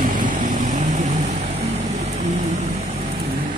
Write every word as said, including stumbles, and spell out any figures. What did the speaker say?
(no speech)